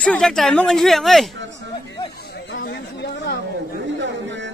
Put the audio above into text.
Shu jak chai mong an shu yang ei.